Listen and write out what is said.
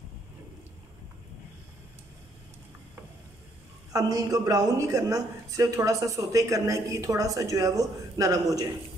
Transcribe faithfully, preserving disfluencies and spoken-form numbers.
हमने इनको ब्राउन नहीं करना, सिर्फ थोड़ा सा सोते करना है कि थोड़ा सा जो है वो नरम हो जाए।